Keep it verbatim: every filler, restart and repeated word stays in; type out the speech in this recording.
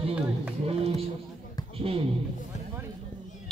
Three, six, three.